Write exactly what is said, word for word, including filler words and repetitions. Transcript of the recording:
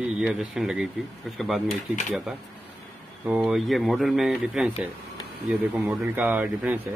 ये रेजिस्टेंस लगी थी, उसके बाद में ठीक किया था। तो ये मॉडल में डिफरेंस है, ये देखो मॉडल का डिफरेंस है।